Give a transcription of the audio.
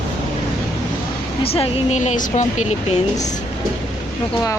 Yung saging nila is from Philippines. Pero kawawa.